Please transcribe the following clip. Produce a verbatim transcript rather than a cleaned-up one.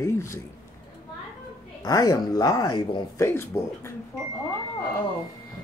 Crazy. I am live on Facebook. Oh.